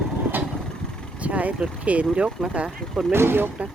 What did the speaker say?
ใช้รถเข็นยกนะคะ คนไม่ได้ยกนะ